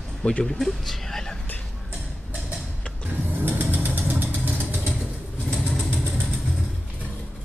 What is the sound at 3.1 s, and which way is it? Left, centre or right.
Vehicle, right.